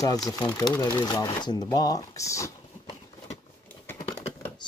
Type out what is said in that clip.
Besides the Funko, that is all that's in the box.